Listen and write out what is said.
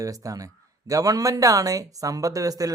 വ്യവസ്ഥയാണ്. ഗവൺമെന്റ് ആണ് സമ്പദ് വ്യവസ്ഥയിൽ.